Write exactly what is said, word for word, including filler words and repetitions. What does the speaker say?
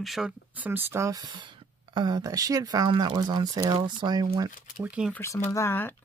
Showed some stuff uh, that she had found that was on sale, so I went looking for some of that.